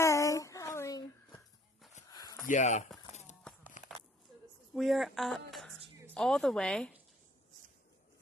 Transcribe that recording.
Yeah. We are up all the way.